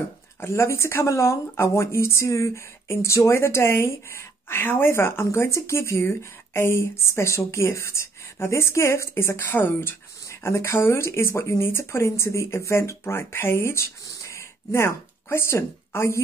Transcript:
I'd love you to come along. I want you to enjoy the day. However, I'm going to give you a special gift. Now, this gift is a code, and the code is what you need to put into the Eventbrite page. Now, question, are you